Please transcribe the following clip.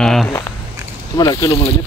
Cuma dah ke lu mulanya.